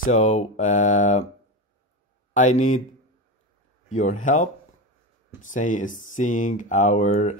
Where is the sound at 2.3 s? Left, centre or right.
Left.